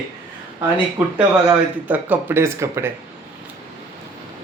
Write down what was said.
आणि कुठं बघावे तिथं कपडेच कपडे.